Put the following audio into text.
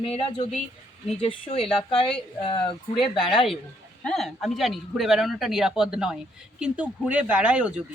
মেয়েরা যদি নিজস্ব এলাকায় ঘুরে বেড়ায়ও, হ্যাঁ, আমি জানি ঘুরে বেড়ানোটা নিরাপদ নয়, কিন্তু ঘুরে বেড়ায়ও যদি।